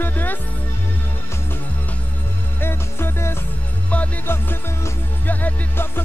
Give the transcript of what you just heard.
This, into this, body got to move, your head it got to.